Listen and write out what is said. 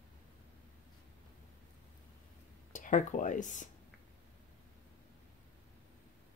Turquoise.